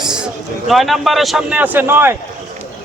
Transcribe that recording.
9 নাম্বারের সামনে আছে 9।